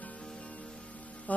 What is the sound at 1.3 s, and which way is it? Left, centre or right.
Music, left.